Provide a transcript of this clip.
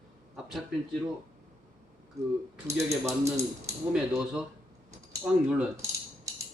압착 펜치로 그 규격에 맞는 홈에 넣어서 꽉 눌러요.